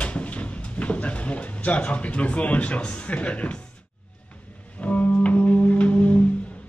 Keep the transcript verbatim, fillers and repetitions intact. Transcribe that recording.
なんでもうじゃあ完璧です。録音してます。大丈夫です。